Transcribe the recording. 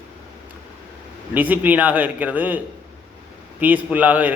டிசிப்ளினாக இருக்கிறது, பீஸ்ஃபுல்லாக.